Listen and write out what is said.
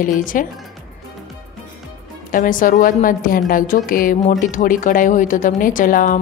છે. તમે શરૂઆતમાં જ ધ્યાન રાખજો કે મોટી થોડી કઢાઈ હોય તો તમને ચલાવવામાં.